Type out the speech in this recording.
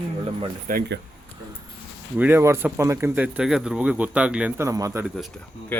ಒಳ್ಳೆ ಮಾಡಿ, thank you. Video WhatsApp ಅನ್ನೋಕ್ಕಿಂತ ಹೆಚ್ಚಾಗಿ ಅದ್ರ ಬಗ್ಗೆ ಗೊತ್ತಾಗಲಿ ಅಂತ ನಾವು ಮಾತಾಡಿದ್ದಷ್ಟೇ. ಓಕೆ.